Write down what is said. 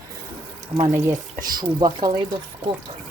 У мене є шуба калейдоскоп.